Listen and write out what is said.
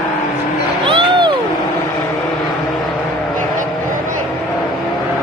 Oh!